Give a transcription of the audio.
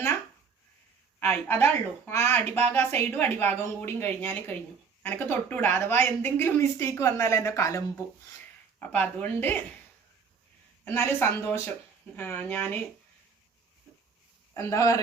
എന്നാ ആയി, അതാണല്ലോ. ആ അടിഭാഗം, ആ സൈഡും അടിഭാഗവും കൂടിയും കഴിഞ്ഞാൽ കഴിഞ്ഞു. എനക്ക് തൊട്ടൂടാ, അഥവാ എന്തെങ്കിലും മിസ്റ്റേക്ക് വന്നാൽ എന്റെ കലമ്പും. അപ്പം അതുകൊണ്ട് എന്നാലും സന്തോഷം. ഞാൻ എന്താ പറയുക.